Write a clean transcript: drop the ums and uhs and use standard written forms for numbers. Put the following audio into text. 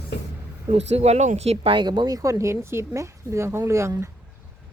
รู้สึกว่าลงคลิปไปก็บ่มีคนเห็นคลิปแหมเรื่องของเรื่อง